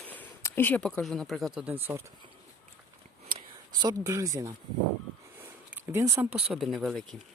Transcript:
І ще покажу, наприклад, один сорт. Сорт Бжезіна. Він сам по собі невеликий.